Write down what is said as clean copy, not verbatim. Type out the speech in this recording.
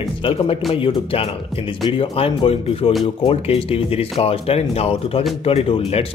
Welcome back to my YouTube channel. In this video, I am going to show you Cold Case TV series cast and now 2022. Let's